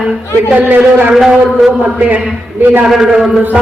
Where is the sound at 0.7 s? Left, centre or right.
Right.